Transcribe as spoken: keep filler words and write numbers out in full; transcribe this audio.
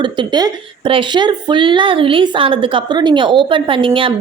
கொடுத்துட்டு ப்ரெஷர் ஃபுல்லாக ரிலீஸ் ஆனதுக்கப்புறம் நீங்கள் ஓப்பன் பண்ணீங்க.